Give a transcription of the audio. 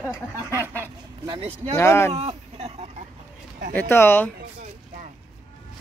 Namiss niya Yan. Ito, oh.